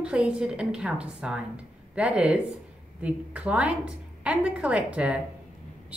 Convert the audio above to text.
Completed and countersigned. That is, the client and the collector.